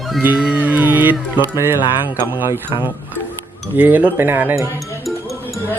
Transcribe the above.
ยีดรถไม่ได้ล้างกลับมาเงาอีกครั้ง เย้รถไปนานแน่นี่